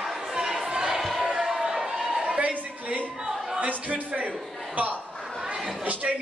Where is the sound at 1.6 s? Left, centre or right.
Centre.